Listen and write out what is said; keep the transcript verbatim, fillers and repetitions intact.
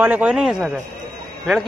वाले कोई नहीं है इसमें से? लड़की।